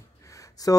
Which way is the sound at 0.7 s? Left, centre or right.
Left.